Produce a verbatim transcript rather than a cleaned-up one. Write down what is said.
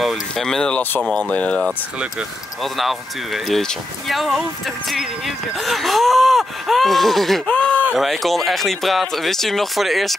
En minder last van mijn handen inderdaad. Gelukkig. Wat een avontuur, hè. Jeetje. Jouw hoofd ook toen je erin viel. Ja, maar ik kon echt niet praten. Wist jullie nog voor de eerste